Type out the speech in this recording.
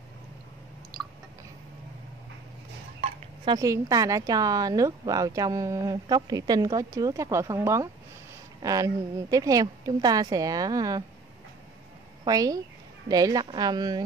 Sau khi chúng ta đã cho nước vào trong cốc thủy tinh có chứa các loại phân bón, tiếp theo chúng ta sẽ khuấy để